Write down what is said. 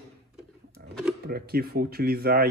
Para que for utilizar.